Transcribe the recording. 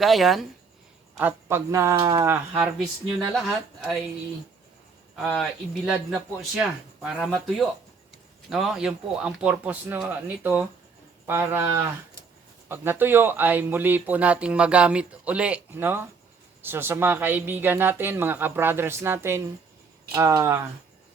Lagayan at pag na-harvest nyo na lahat ay ibilad na po siya para matuyo. No? Yun po ang purpose, no, nito para pag natuyo ay muli po nating magamit uli, no? So sa mga kaibigan natin, mga ka-brothers natin,